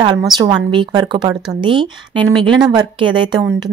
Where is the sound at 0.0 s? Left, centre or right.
Centre.